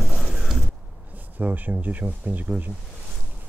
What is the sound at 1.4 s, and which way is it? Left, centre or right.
Speech, right.